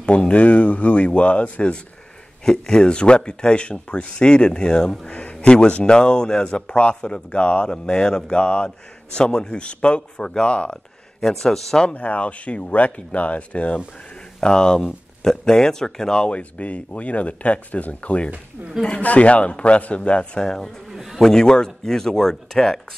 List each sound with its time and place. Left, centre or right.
0.0 s speech: left
2.4 s a man's voice: centre
11.1 s speech: centre
11.9 s speech: left
14.4 s speech: centre
20.4 s speech: centre
20.9 s a sound: centre
21.2 s speech: centre